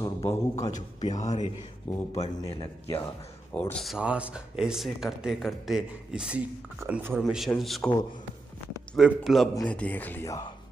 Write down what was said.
और बहू का जो प्यार है वो बढ़ने लग गया। और सास ऐसे करते करते इसी कन्फर्मेशंस को विप्लव ने देख लिया।